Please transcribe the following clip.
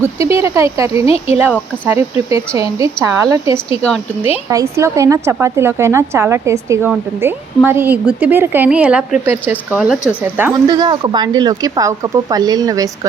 గుత్తి బీరకాయ కర్రీని ఇలా ఒక్కసారి ప్రిపేర్ చేయండి, చాలా టేస్టీగా ఉంటుంది. రైస్లోకైనా చపాతీలోకైనా చాలా టేస్టీగా ఉంటుంది. మరి ఈ గుత్తి బీరకాయని ఎలా ప్రిపేర్ చేసుకోవాలో చూసేద్దాం. ముందుగా ఒక బాండిలోకి పావు కప్పు పల్లీలను వేసుకొని